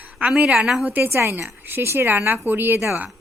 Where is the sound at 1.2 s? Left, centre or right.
Right.